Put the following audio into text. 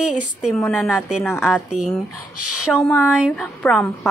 Steam muna natin ang ating siomai from.